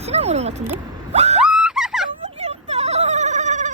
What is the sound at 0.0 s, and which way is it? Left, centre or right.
Speech, right.